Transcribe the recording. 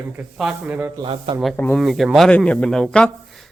કે શાક ને રોટલા અત્યારમાં કે મમ્મી કે મારે ને બનાવું કા.